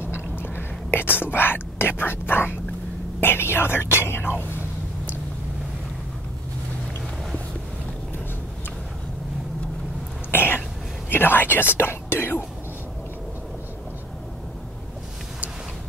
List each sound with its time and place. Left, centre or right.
0.0 s chewing: left
0.9 s speech: left
4.6 s a sound: right
10.3 s cough: left
11.1 s speech: left